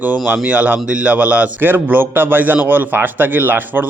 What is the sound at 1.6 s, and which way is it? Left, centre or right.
A man's voice, right.